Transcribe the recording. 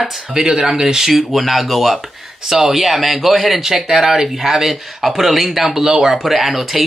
Video that I'm gonna shoot will not go up. So yeah, man, go ahead and check that out if you haven't. I'll put a link down below, or I'll put an annotation.